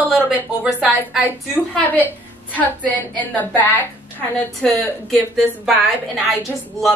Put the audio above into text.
A little bit oversized. I do have it tucked in the back kind of to give this vibe, and I just love